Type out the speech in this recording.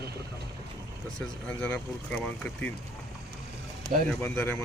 तसेच अंजनापूर क्रमांक 3 या बंधाऱ्यामध्ये.